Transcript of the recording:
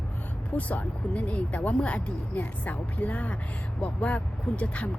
ผู้สอนคุณนั่นเอง แต่ว่าเมื่ออดีตเนี่ยเสา pillar บอกว่าคุณจะทำ